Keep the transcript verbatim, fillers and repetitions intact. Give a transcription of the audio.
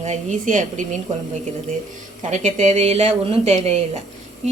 ஈஸியாக எப்படி மீன் குழம்பு வைக்கிறது, கரைக்க தேவையில்லை, ஒன்றும் தேவையில்லை.